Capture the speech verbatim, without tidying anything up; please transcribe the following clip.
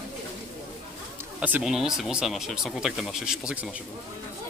Ah c'est bon, non, non, c'est bon, ça a marché. Le sans contact a marché, je pensais que ça marchait pas.